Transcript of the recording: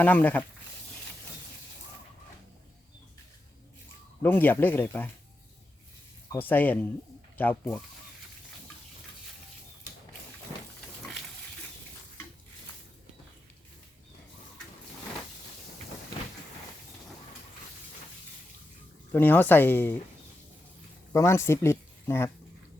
นำนะครับ ลงเหยียบเลยก็ได้ไป เขาใส่อันจาวปวก ตัวนี้เขาใส่ ประมาณ10 ลิตรนะครับ